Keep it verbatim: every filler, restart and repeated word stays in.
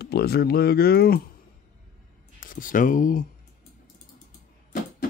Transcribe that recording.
The Blizzard logo. Some snow.